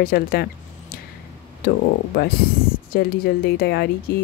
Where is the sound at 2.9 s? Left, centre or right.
Left.